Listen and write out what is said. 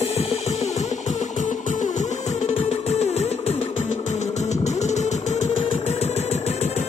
(no speech)